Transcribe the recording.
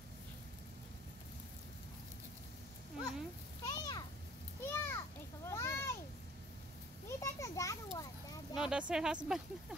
Here! Here! Guys! Maybe that's the dad one. No, that's her husband.